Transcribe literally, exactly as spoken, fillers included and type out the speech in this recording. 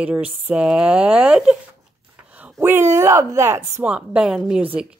Said, "We love that swamp band music.